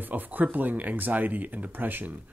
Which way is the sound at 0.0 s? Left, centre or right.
Right.